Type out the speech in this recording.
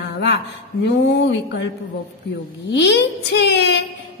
બનાવવા નો વિકલ્પ ઉપયોગી છે.